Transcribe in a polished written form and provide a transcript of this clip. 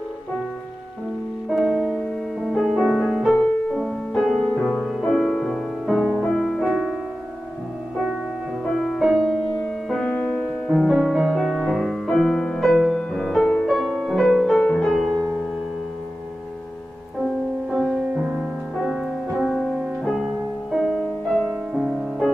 (no speech)